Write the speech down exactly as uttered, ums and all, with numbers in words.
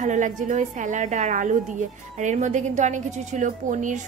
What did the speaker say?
ভালো লাগছিলো ওই স্যালাড আর আলু দিয়ে। আর এর মধ্যে কিন্তু অনেক কিছু ছিল, পনির।